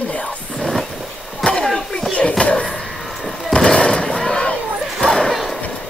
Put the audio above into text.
Else. Holy Jesus!